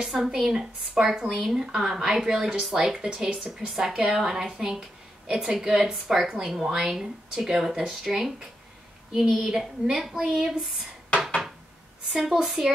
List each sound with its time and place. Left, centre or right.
0.0 s a woman's voice: centre
11.2 s a sound: centre
12.1 s a woman's voice: centre